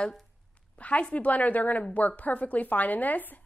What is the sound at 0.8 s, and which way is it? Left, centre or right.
A woman's voice, left.